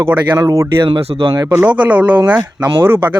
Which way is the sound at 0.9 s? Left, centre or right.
Right.